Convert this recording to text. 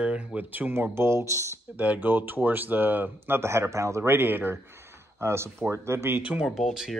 With two more bolts that go towards the, not the header panel, the radiator support. There'd be two more bolts here.